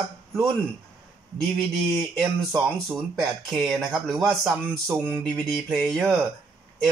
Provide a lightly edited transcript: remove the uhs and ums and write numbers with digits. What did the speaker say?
รุ่น DVD M208K นะครับ หรือว่า Samsung DVD Player.